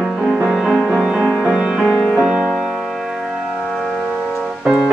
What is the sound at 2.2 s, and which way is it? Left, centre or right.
Music, centre.